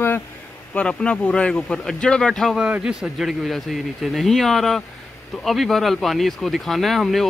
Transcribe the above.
है, पर अपना पूरा एक ऊपर अज्जड़ बैठा हुआ है, जिस अज्जड़ की वजह से ये नीचे नहीं आ रहा। तो अभी बहरहाल पानी इसको दिखाना है हमने।